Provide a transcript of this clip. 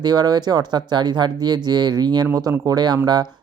দেওয়া রয়েছে, অর্থাৎ চারিধার দিয়ে যে রিংয়ের মতন করে আমরা।